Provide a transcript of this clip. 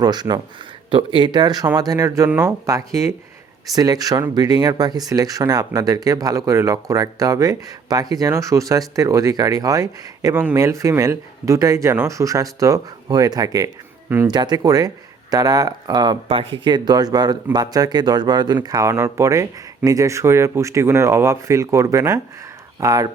প্রশ্ন। তো এটার সমাধানের জন্য পাখি সিলেকশন, ব্রিডিংয়ের পাখি সিলেকশনে আপনাদেরকে ভালো করে লক্ষ্য রাখতে হবে, পাখি যেন সুস্বাস্থ্যের অধিকারী হয় এবং মেল ফিমেল দুটাই যেন সুস্বাস্থ্য হয়ে থাকে, যাতে করে তারা পাখিকে 10-12, বাচ্চাকে 10-12 দিন খাওয়ানোর পরে নিজের শরীরের পুষ্টিগুণের অভাব ফিল করবে না। আর